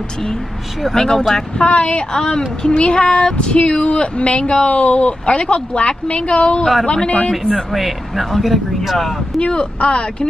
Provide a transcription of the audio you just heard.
Tea. Shoot, mango black. Hi, can we have two mango, are they called black mango lemonades? No, wait, no, I'll get a green tea. Can